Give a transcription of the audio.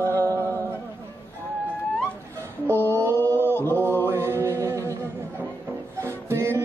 ʻO ʻoe te